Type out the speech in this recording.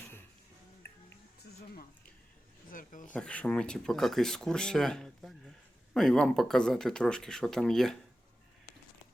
Це жена. Зеркало. Так що ми, типу, як екскурсія. Ну і вам показати трошки, що там є.